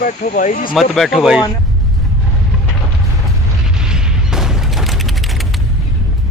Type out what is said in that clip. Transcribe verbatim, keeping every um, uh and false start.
बैठो भाई, मत बैठो भाई।